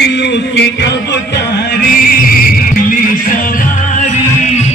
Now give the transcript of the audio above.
के अवतारी। सवारी।